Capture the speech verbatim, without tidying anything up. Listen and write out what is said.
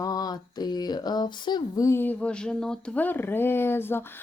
Е, все виважено, тверезо.